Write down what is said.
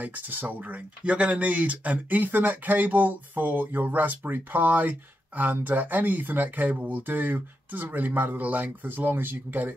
Makes to soldering. You're going to need an Ethernet cable for your Raspberry Pi, and any Ethernet cable will do. Doesn't really matter the length as long as you can get it.